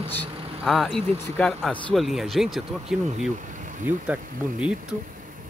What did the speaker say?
A identificar a sua linha. Gente, eu tô aqui num rio. O rio tá bonito.